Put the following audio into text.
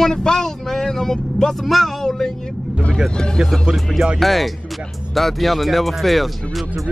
24s, man. I'm gonna bust a mud hole in you. We got get some footage for y'all. Hey, Tatiana never fails me.